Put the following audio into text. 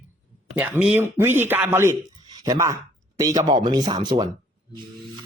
เนี่ยมีวิธีการผลิต เห็นป่ะตีกระบอกมันมีสามส่วน